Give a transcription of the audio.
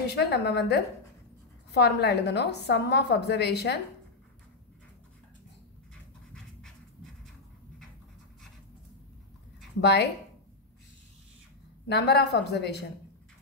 Usual நம்ம வந்து formula எழுதணும். Sum of observation by number of observation.